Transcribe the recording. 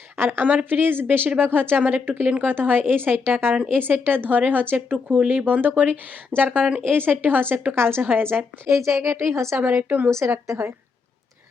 আর আমার ফ্রিজ বেশিরভাগ হচ্ছে আমার একটু ক্লিন করতে হয় এই সাইডটা, কারণ এই সাইডটা ধরে হচ্ছে একটু খুলি বন্ধ করি, যার কারণে এই সাইডটি হচ্ছে একটু কালচে হয়ে যায়। এই জায়গাটাই হচ্ছে আমার একটু মুছে রাখতে হয়।